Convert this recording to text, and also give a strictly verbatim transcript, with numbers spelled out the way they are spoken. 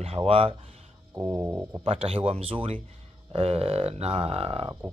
Hawa, kupata hewa mzuri eh, na.